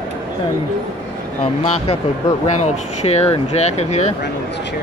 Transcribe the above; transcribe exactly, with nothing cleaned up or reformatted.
And a mock-up of Burt Reynolds' chair and jacket here. Reynolds chair.